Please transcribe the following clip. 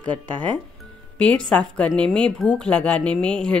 करता है। पेट साफ करने में, भूख लगाने में,